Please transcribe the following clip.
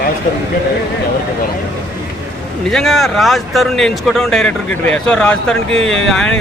Raj తరుణ్కే director ఎవరికి ఇవ్వాలి? నిజంగా రాజ్ తరుణ్ని ఎంచుకోవడం డైరెక్టర్ గిట్. సో రాజ్ తరుణ్కి ఆయన.